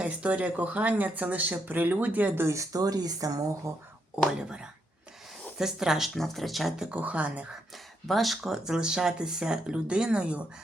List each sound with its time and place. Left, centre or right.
0.0 s speech: centre
2.4 s speech: right
2.7 s speech: right
4.4 s speech: centre
6.1 s speech: centre
6.9 s speech: right
8.0 s speech: centre
8.5 s speech: centre